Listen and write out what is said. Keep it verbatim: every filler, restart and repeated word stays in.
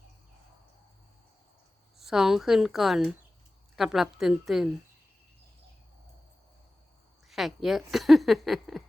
สองคืนก่อน หลับหลับตื่นตื่น แขกเยอะ